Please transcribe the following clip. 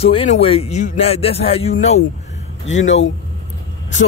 So anyway, you now that's how you know. So.